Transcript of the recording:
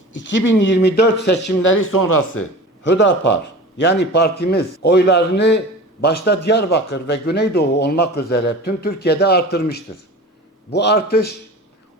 2024 seçimleri sonrası Hüdapar, yani partimiz oylarını başta Diyarbakır ve Güneydoğu olmak üzere tüm Türkiye'de artırmıştır. Bu artış